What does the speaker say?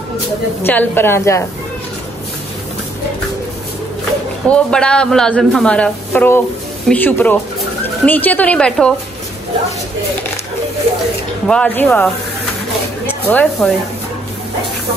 चल पर आ जा। वो बड़ा मुलाजिम हमारा प्रो, मिशू प्रो। नीचे तो नहीं बैठो। वाह जी वाह, ओए होए।